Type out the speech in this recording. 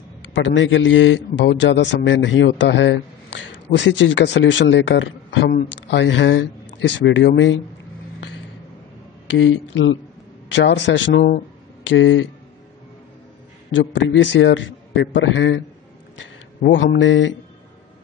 पढ़ने के लिए बहुत ज़्यादा समय नहीं होता है। उसी चीज़ का सलूशन लेकर हम आए हैं इस वीडियो में कि 4 सेशनों के जो previous year paper हैं वो हमने।